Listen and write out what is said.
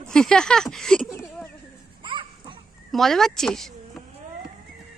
মজা পাচ্ছিস?